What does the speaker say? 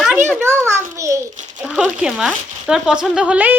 How do you know, Mommy? ওকে মা, তোমার পছন্দ হলেই।